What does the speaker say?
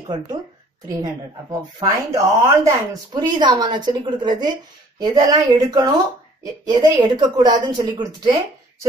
Equal to 300. அப்போ find all the angles. புரியுதாமா நான் சொல்லி கொடுக்கறது? எதெல்லாம் எடுக்கணும், எதை எடுக்கக்கூடாதுன்னு சொல்லி கொடுத்துட்டேன்.